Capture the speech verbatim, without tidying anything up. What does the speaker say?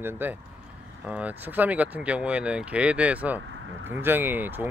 있는데, 어, 석삼이 같은 경우에는 게에 대해서 굉장히 좋은.